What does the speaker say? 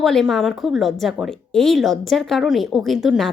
বলে, মা আমার খুব লজ্জা করে। এই লজ্জার কারণে ও কিন্তু না।